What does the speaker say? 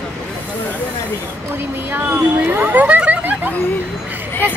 पूरी मैया।